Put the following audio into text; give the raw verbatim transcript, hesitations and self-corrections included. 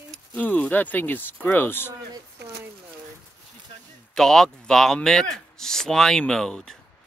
Ooh, that thing is gross. Vomit slime mold. Dog vomit slime mold.